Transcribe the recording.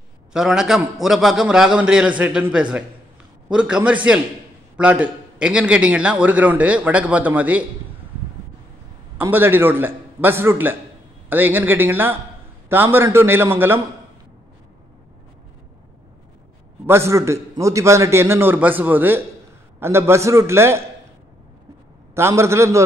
Sir வணக்கம், Urapakkam Raghavan real எஸ்டேட்லேருந்து பேசுகிறேன். ஒரு கமர்ஷியல் பிளாட்டு எங்கேன்னு கேட்டிங்கன்னா ஒரு கிரவுண்டு வடக்கு பார்த்த மாதிரி 50 அடி ரோட்டில் பஸ் ரூட்டில். அது எங்கேன்னு கேட்டிங்கன்னா Tambaram to Neelamangalam bus route 118 என்னன்னு ஒரு பஸ் போகுது. அந்த பஸ் ரூட்டில் தாம்பரத்துலேருந்து.